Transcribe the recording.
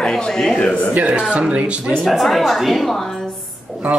HD though. Yeah, there's some in HD. That's an HD? In-laws.